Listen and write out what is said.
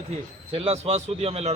છેલ્લા શ્વાસ સુધી અમે.